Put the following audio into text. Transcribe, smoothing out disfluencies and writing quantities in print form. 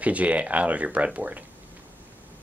FPGA out of your breadboard.